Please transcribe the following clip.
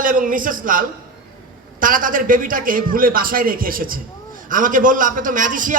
এবং মিসেস লাল, তারা তাদের বেবিটাকে ভুলে বাসায় রেখে এসেছে। আমাকে বললো, আপনি তো ম্যাজিশিয়ান।